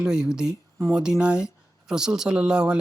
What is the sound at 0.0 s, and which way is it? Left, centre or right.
Speech, centre.